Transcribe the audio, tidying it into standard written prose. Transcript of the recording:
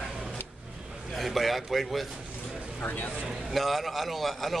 Anybody I played with? Or against? No, I don't.